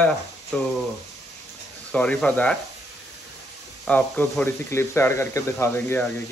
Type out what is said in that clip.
तो sorry for that, आपको थोड़ी सी क्लिप्स ऐड करके दिखा देंगे आगे की।